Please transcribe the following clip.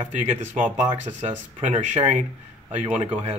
After you get the small box that says printer sharing, you want to go ahead.